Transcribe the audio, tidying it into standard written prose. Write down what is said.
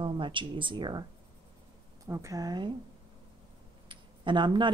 much easier. Okay? And I'm not